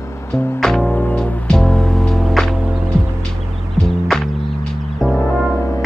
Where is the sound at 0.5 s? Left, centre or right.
Centre.